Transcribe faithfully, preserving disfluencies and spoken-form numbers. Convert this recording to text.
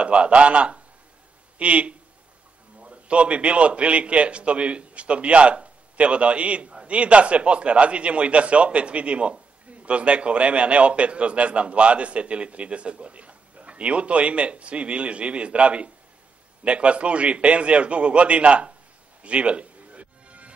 Dva dana i to bi bilo otprilike što bi, što bi ja teo da... I, i da se posle raziđemo i da se opet vidimo kroz neko vreme, a ne opet kroz, ne znam, dvadeset ili trideset godina. I u to ime svi bili živi i zdravi, nek vas služi penzija još dugo godina, živeli.